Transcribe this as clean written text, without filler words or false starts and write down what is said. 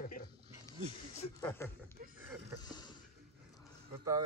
No estaba.